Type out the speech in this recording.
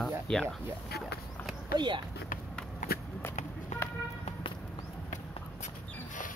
Yeah. Oh yeah.